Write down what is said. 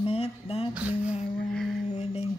Map that you are reading.